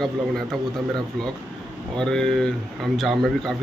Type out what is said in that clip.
का व्लॉग बनाया था, वो था मेरा व्लॉग। और हम जाम में भी काफ़ी।